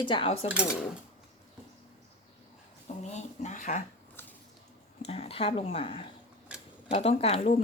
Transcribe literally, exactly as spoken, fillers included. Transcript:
จะเอาสบู่ ตรงนี้นะคะ ทาบลงมา เราต้องการรูป